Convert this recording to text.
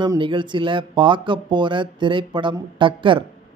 நிகழ்ச்சியில் பார்க்க போகிற திரைப்படம் டக்கர்.